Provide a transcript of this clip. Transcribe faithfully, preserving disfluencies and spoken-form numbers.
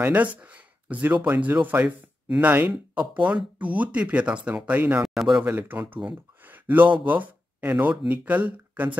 Minus zero point zero five nine upon two te phe tang sten tai na number of electron two log of anode nickel.